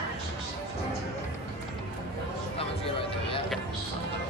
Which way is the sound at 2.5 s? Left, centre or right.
Left.